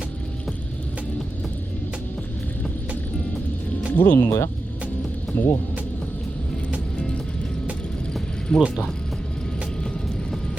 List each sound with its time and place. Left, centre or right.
3.9 s speech: left
8.5 s speech: left